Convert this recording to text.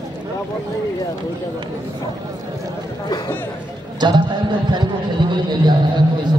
ज़्यादा टाइम तक खेल को खेलने के लिए मिल जाता है।